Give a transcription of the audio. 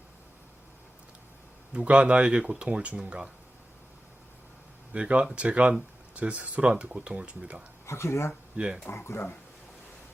누가 나에게 고통을 주는가? 제가 제 스스로한테 고통을 줍니다. 확실해요? 예. 그 다음에.